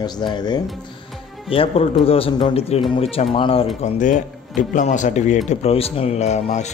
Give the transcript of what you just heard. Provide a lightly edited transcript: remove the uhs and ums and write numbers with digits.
News தான் இது. April 2023 முடித்த மாணவர்களுக்கு வந்து diploma certificate, provisional mark.